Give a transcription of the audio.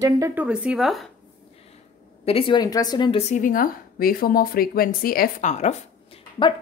Intended to receive a, that is, you are interested in receiving a waveform of frequency FRF, but